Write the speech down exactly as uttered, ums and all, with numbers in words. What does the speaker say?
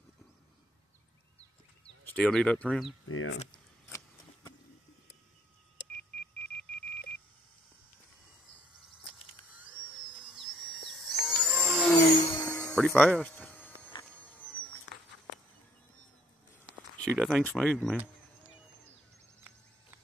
Still need up trim? Yeah. Pretty fast. Shoot, that thing's smooth, man.